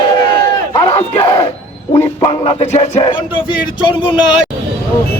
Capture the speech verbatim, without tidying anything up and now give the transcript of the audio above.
আর আজকে উনি বাংলাদেশে এসে পীর চরমোনাই।